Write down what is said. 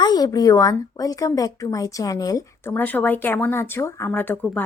Hi everyone, welcome back to my channel. তোমরা সবাই কেমন আছো? আমরা তো খুব ভালো।